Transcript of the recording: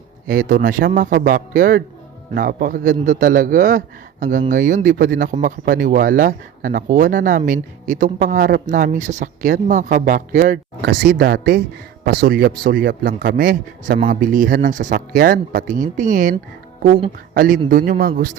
Eto na siya, mga ka-backyard. Napakaganda talaga. Hanggang ngayon di pa din ako makapaniwala na nakuha na namin itong pangarap naming sasakyan, mga ka-backyard. Kasi dati pasulyap-sulyap lang kami sa mga bilihan ng sasakyan, patingin-tingin kung alin doon yung mga gusto.